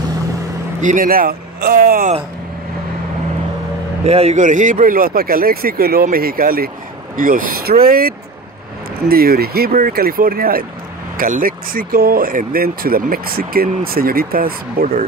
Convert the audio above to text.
In and out. Yeah, you go to Heber, luego vas para Calexico y luego Mexicali. You go straight, you go to Heber, California, Calexico, and then to the Mexican señoritas border.